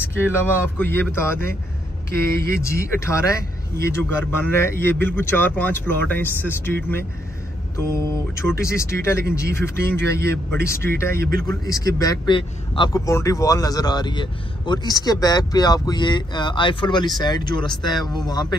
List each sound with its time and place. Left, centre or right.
0.3 s a man's voice: centre
2.1 s speech: right
2.6 s a man's voice: centre
10.1 s speech: right
10.5 s a man's voice: centre
11.1 s speech: right
11.4 s a man's voice: centre